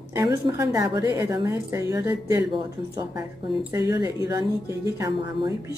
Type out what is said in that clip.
امروز می‌خوایم درباره ادامه سریال دل باهاتون صحبت کنیم، سریال ایرانی که یکم معمایی پیش.